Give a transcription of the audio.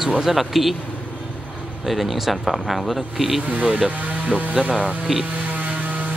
Rũa rất là kỹ. Đây là những sản phẩm hàng rất là kỹ, chúng tôi được đục rất là kỹ.